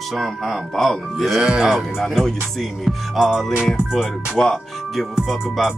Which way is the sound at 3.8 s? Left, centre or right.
Centre.